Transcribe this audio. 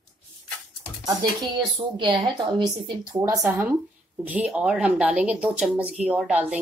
अब देखिए ये सूख गया है, तो अब इसी से थोड़ा सा हम घी और हम डालेंगे, 2 चम्मच घी और डाल देंगे।